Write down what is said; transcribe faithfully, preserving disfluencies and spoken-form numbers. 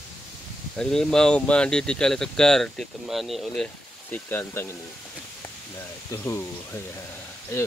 Hari ini mau mandi di Kali Tegar ditemani oleh si ganteng ini. Nah itu ya, ayo.